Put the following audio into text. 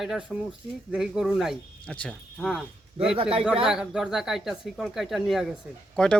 এটার সমস্যা দেখি গরু নাই। আচ্ছা। হ্যাঁ, দরজা কাইটা শিকল কাইটা নিয়ে গেছে। কয়টা?